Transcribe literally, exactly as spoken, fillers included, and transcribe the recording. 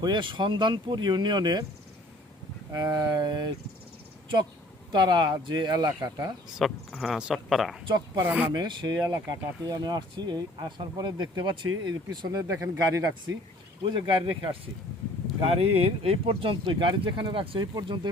হয়ে সন্ধানপুর ইউনিয়নের আহ, চকতারা যে এলাকাটা, চক হ্যাঁ চকপাড়া, চকপাড়া নামে সেই এলাকাটাতে আমি আসছি। এই আসার পরে দেখতে পাচ্ছি, এই যে পিছনে দেখেন গাড়ি রাখছি, ওই যে গাড়ি রেখে আসছি। গাড়ির এই পর্যন্ত, গাড়ি যেখানে রাখছি এই পর্যন্ত।